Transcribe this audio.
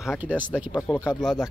Rack dessa daqui pra colocar do lado da